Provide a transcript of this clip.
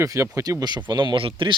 Я б хотів би, щоб воно, може, трішки.